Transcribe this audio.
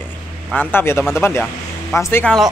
Mantap ya teman-teman ya. Pasti kalau